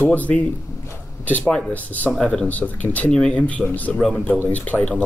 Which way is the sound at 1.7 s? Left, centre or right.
Centre.